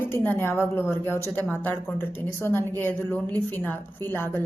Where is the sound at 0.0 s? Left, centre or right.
Left.